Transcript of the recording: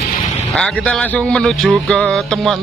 Nah, kita langsung menuju ke temuan.